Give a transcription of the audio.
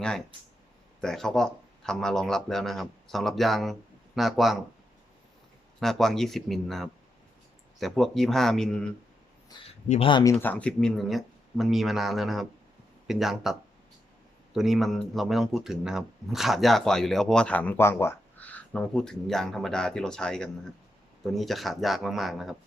ง่าย แต่เขาก็ทำมารองรับแล้วนะครับสำหรับยางหน้ากว้าง หน้ากว้าง 20 มิลนะครับ แต่พวก 25 มิล 25 มิล 30 มิลอย่างเงี้ย มันมีมานานแล้วนะครับ เป็นยางตัด ตัวนี้มันเราไม่ต้องพูดถึงนะครับ มันขาดยากกว่าอยู่แล้ว เพราะว่าฐานมันกว้างกว่า เรามาพูดถึงยางธรรมดาที่เราใช้กันนะฮะตัวนี้จะขาดยากมากๆนะครับ